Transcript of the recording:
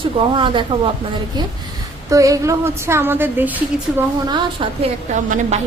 কিছু গহনা দেখাবো আপনাদেরকে। তো এগুলো হচ্ছে আমাদের দেশি কিছু গহনা, সাথে একটা মানে।